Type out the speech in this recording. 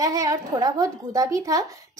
है और थोड़ा बहुत गूदा भी था।